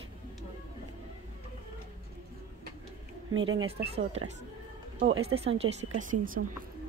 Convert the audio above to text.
Miren estas otras. Oh, estas son Jessica Simpson.